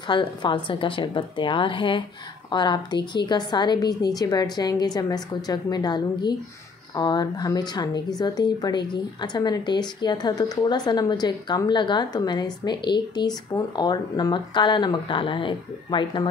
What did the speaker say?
फालसा का शरबत तैयार है। और आप देखिएगा सारे बीज नीचे बैठ जाएंगे जब मैं इसको जग में डालूँगी और हमें छानने की ज़रूरत ही नहीं पड़ेगी। अच्छा, मैंने टेस्ट किया था तो थोड़ा सा ना मुझे कम लगा, तो मैंने इसमें 1 टीस्पून और नमक, काला नमक डाला है, वाइट नमक।